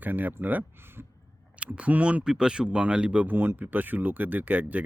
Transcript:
এখানে আপনারা ভ্রমণ পিপাসু বাঙালি বা ভ্রমণ পিপাসু লোকেদেরকে এক জায়গায়।